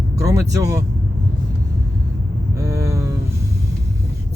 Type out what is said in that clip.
Кроме цього,